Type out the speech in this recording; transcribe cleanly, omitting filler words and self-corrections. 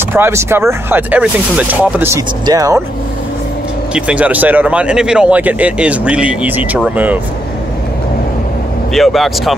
Privacy cover hides everything from the top of the seats down. Keep things out of sight, out of mind. And if you don't like it, it is really easy to remove. The Outbacks come